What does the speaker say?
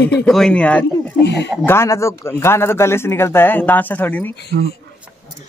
कोई नहीं यार, गाना तो गले से निकलता है, डांस से थोड़ी नहीं।